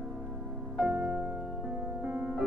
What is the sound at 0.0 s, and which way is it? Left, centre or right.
Music, centre.